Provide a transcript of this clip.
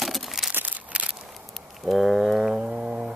อ๋อ